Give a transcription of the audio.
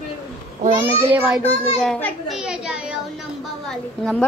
और हमें के लिए वाइट रोज लेके आए। पट्टी है जा रहा हूँ नंबर वाली। नंबर।